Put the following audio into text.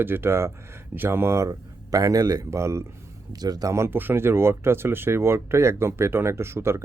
যেটা জামার প্যানেলে বা যে দামান পোর্শনে যে ওয়ার্কটা ছিল সেই ওয়ার্কটাই একদম পেটন একটা সুতার।